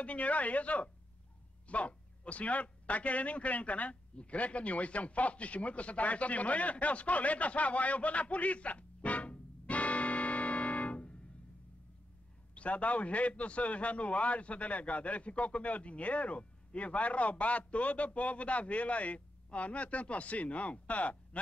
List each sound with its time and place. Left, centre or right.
0.0 s a man's voice: left
3.9 s a man's voice: left
12.5 s a man's voice: left